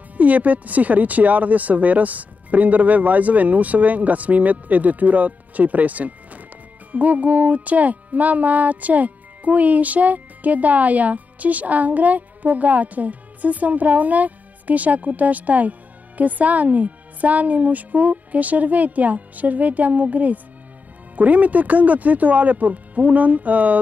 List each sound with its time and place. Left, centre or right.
0.2 s music: right